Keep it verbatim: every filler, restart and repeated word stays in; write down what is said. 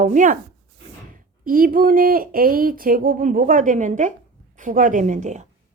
나오면 이분의 a 제곱은 뭐가 되면 돼? 구가 되면 돼요.